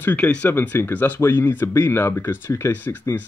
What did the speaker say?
2K17, because that's where you need to be now, because 2K16,